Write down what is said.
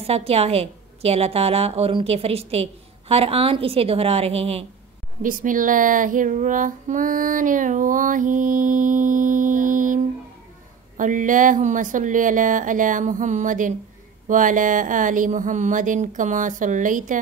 ऐसा क्या है कि अल्लाह ताला और उनके फ़रिश्ते हर आन इसे दोहरा रहे हैं। बिस्मिल्लाहिर्रहमानिर्रहीम। अल्लाहुम्मा सल्ली अला मुहम्मदिन व अला आलि मुहम्मदिन कमा सल्लैत।